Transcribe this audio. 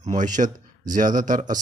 معیشت زیادہ تر۔